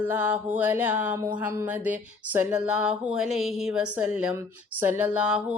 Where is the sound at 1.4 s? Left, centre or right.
Centre.